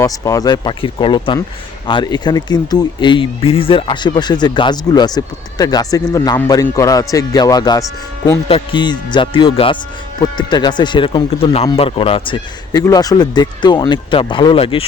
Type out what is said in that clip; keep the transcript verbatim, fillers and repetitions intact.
আওয়াজ পাওয়া যায়, পাখির কলতান। আর এখানে কিন্তু এই ব্রিজের আশেপাশে যে গাছগুলো আছে, প্রত্যেকটা গাছে কিন্তু নাম্বারিং করা আছে। গেওয়া গাছ কোনটা কি জাতীয় গাছ, প্রত্যেকটা গাছে সেরকম কিন্তু নাম্বার করা আছে। এগুলো আসলে দেখতেও অনেকটা ভালো লাগে।